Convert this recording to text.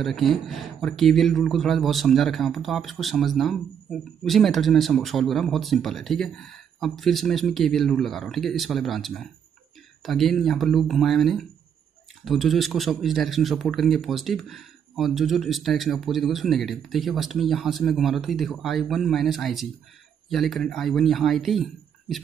रखे हैं और KVL rule को थोड़ा बहुत समझा रखा है वहाँ पर, तो आप इसको समझना, उसी मेथड से मैं सॉल्व कर रहा हूँ, बहुत सिंपल है, ठीक है। अब फिर से मैं इसमें KVL rule लगा रहा हूँ, ठीक है, इस वाले ब्रांच में। तो अगेन यहाँ पर लूप घुमाया मैंने, तो जो जो इसको सब इस डायरेक्शन में सपोर्ट करेंगे पॉजिटिव, और जो जो इस डायरेक्शन में अपोजिट होगा उसमें नेगेटिव। देखिए फर्स्ट में यहाँ से मैं घुमा रहा था, देखो I1 minus Ig, ये वाली करंट I1 यहाँ आई थी, इस।